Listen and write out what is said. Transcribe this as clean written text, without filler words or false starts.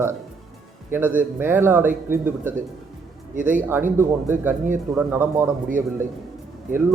எனது மேலாடை கிழிந்துவிட்டது. இதை அணிந்து கொண்டு கண்ணியத்துடன் நடமாட முடியவில்லை.